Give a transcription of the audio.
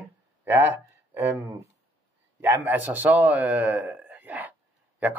Ja, jamen altså så, ja, jeg